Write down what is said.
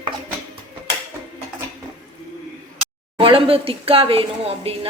குழம்பு திக்காக வேணும் அப்படின்னா.